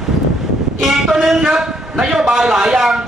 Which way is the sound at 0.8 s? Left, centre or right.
Centre.